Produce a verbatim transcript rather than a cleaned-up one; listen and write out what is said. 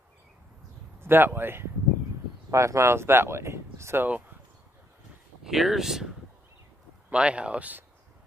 That way. Five miles that way. So here's my house.